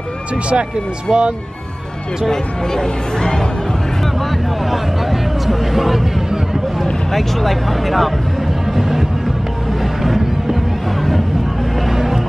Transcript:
2 seconds. 1, 2. Make sure they pump it up.